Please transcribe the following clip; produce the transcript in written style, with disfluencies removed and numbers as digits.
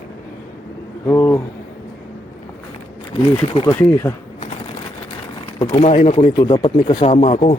So, inisip ko kasi pag kumain ako nito, dapat may kasama ako.